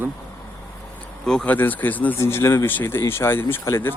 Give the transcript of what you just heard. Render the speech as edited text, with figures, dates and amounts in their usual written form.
Doğu Karadeniz kıyısında zincirleme bir şekilde inşa edilmiş kaledir.